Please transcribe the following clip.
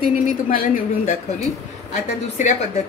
मी तुम्हाला निवडून दाखवली. आता दुसऱ्या पद्धतीने.